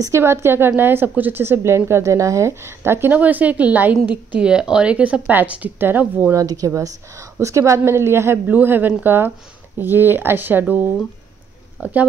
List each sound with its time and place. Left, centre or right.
0.0 s a woman's voice: right
6.3 s a woman's voice: right; by 11.9 s centre